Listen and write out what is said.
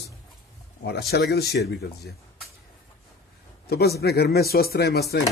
और अच्छा लगे तो शेयर भी कर दीजिए। तो बस अपने घर में स्वस्थ रहें, मस्त रहें।